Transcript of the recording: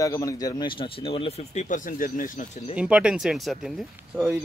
దాకా మనకి జర్మినేషన్ వచ్చింది. ఓన్లీ 50% జర్మినేషన్ వచ్చింది. ఇంపార్టెన్స్ ఏంటి సార్ దీన్ని? సో ఇది